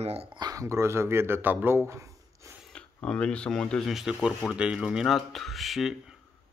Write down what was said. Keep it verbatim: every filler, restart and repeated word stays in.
O grozăvie de tablou. Am venit să montez niște corpuri de iluminat și